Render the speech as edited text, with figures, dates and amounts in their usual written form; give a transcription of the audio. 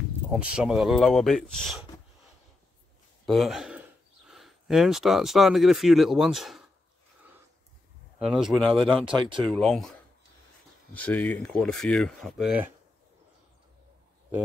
on some of the lower bits. But yeah, starting to get a few little ones. And as we know, they don't take too long. You see, you're getting quite a few up there.